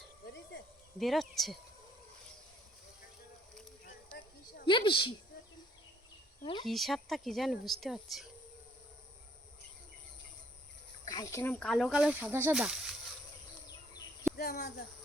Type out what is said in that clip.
বেরোচ্ছে। এ বেশি। কি সাপটা কি জানি বুঝতে পারছি না। গায়ে কিরম কালো কালো সাদা সাদা। যা মা যা।